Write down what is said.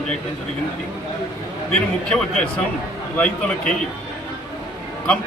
చేయడం జరిగింది. దీని ముఖ్య ఉద్దేశం రైతులకి.